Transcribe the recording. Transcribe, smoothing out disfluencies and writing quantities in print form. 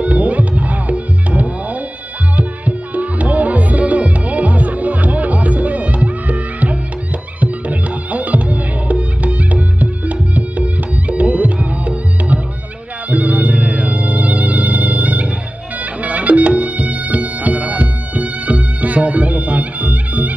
Sopo lo pan?